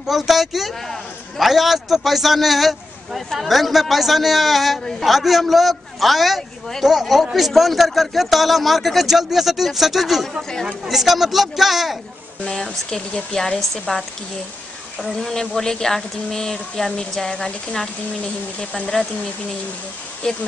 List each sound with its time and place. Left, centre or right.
0.1 s a man's voice: centre
12.4 s speech: centre
15.1 s speech: centre
20.2 s speech: centre